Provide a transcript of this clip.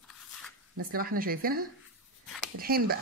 مثل ما إحنا شايفينها. الحين بقى.